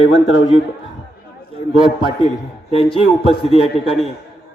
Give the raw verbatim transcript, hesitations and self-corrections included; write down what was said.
जयवंतरावजी जयंतराव पाटील यांची उपस्थिती या ठिकाणी.